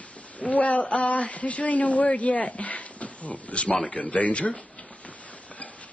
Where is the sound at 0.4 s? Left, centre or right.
Left.